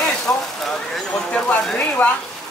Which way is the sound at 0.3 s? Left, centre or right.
Left.